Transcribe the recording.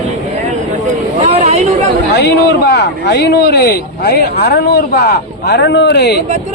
500 ரூபா, 500, 600 ரூபா, 600.